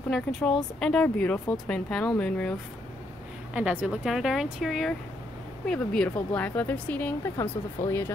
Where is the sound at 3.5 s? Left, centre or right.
Centre.